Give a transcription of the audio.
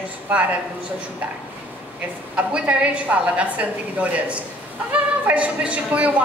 Para nos ajudar. Muita gente fala na santa ignorância. Ah, vai substituir uma